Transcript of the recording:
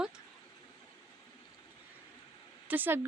तर.